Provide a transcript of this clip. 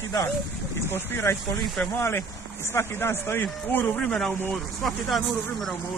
Dan. Ispod Špira, ispod Lipe Male i svaki dan stojim uru vremena u moru. Svaki dan uru vremena u moru.